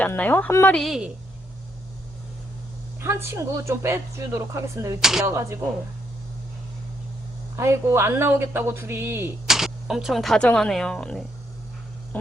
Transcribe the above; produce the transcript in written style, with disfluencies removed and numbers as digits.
않나요? 한 마리 한 친구 좀 빼주도록 하겠습니다. 여기 튀어가지고 아이고 안 나오겠다고 둘이 엄청 다정하네요. 네.